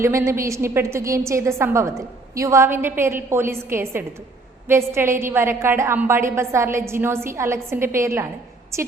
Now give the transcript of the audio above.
കൊല്ലുമെന്ന് ഭീഷണിപ്പെടുത്തുകയും ചെയ്ത സംഭവത്തിൽ യുവാവിന്റെ പേരിൽ പോലീസ് കേസെടുത്തു. വെസ്റ്റ് എളേരി വരക്കാട് അമ്പാടി ബസാറിലെ ജിനോസി അലക്സിന്റെ പേരിലാണ്.